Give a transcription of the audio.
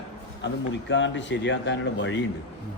അത് മുറിക്കാണ്ട് ശരിയാക്കാനുള്ള വഴിയുണ്ട്.